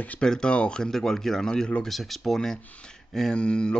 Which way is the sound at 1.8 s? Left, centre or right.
Centre.